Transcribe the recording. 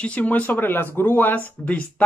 Muchísimo es sobre las grúas.